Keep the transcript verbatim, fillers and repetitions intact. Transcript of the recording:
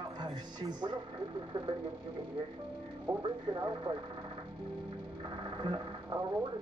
Outpost. She's... We're not taking civilians, you idiot. We're raiding outposts. But Our orders.